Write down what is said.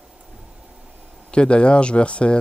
Que d'ailleurs, je vais resserrer.